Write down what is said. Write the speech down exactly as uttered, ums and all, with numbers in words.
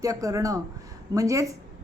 करणं म्हणजेच.